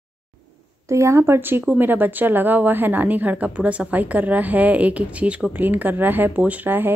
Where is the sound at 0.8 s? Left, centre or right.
Right.